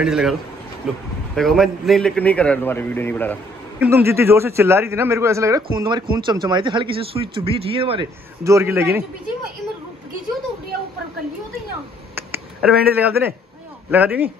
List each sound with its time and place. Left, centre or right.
0.0 s a man's voice: centre
3.8 s a man's voice: centre
12.2 s a sound: centre
13.0 s a man's voice: centre